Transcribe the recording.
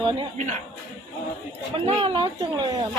ตัวเนี้ย มันน่ารักจังเลยอ่ะ